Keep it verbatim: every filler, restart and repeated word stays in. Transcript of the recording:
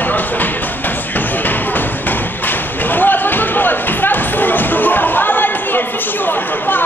Вот, вот, вот, вот. Сразу ручку. Молодец, еще.